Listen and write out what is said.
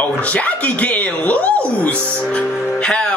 Oh, Jackie getting loose. Hell.